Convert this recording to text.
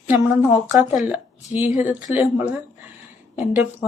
നമ്മളെ നോക്കാത്തല്ല, ജീവിതത്തിൽ നമ്മൾ എന്റെ.